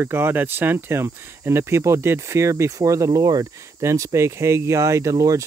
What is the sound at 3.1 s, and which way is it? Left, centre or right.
Speech, right.